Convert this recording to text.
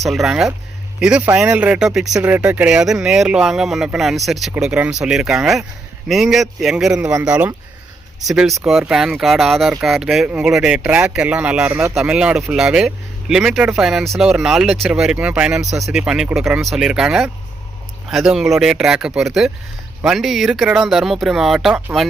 சொல்கிறாங்க. இது final ரேட்டோ fixed ரேட்டோ கிடையாது. நேரில் வாங்க, முன்ன பின்ன அனுசரித்து கொடுக்குறேன்னு சொல்லியிருக்காங்க. நீங்கள் எங்கேருந்து வந்தாலும் CIBIL score, PAN card, Aadhaar card, உங்களுடைய ட்ராக் எல்லாம் நல்லா இருந்தால் தமிழ்நாடு ஃபுல்லாகவே லிமிட்டட் ஃபைனான்ஸில் ஒரு 4 லட்ச ரூபாய் வரைக்குமே ஃபைனான்ஸ் வசதி பண்ணி கொடுக்குறேன்னு சொல்லியிருக்காங்க. அது உங்களுடைய ட்ராக்கை பொறுத்து. வண்டி இருக்கிற இடம் தருமபுரி மாவட்டம். வண்டி.